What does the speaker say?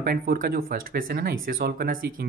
1.4 का जो first question है ना, इसे सॉल्व करना सीखेंगे।